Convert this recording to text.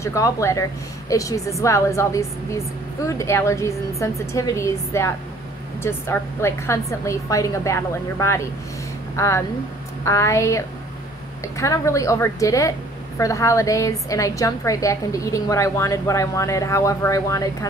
Your gallbladder issues as well as all these food allergies and sensitivities that just are like constantly fighting a battle in your body. I kind of really overdid it for the holidays, and I jumped right back into eating what I wanted, however I wanted, kind